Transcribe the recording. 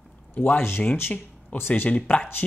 O agente, ou seja, ele pratica.